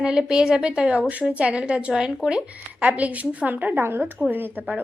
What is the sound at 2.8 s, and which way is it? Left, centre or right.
A woman's voice, right.